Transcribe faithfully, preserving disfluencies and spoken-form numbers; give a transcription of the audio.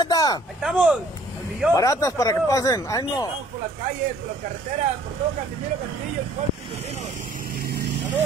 Ahí estamos, al millón. Baratas para que pasen. Ay, no. Estamos por las calles, por las carreteras, por todo Casimiro Castillo, el pueblo.